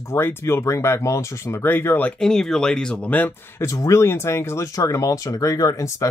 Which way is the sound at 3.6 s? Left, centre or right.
Left.